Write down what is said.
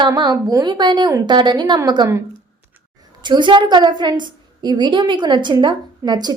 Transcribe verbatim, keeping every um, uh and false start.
భూమిపైనే ఉంటాడని నమ్మకం. చూశారు కదా ఫ్రెండ్స్, ఈ వీడియో మీకు నచ్చిందా? నచ్చి.